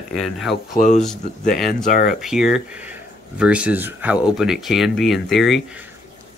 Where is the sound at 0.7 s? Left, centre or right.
Left.